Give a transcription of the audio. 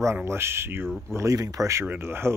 Run unless you're relieving pressure into the hose.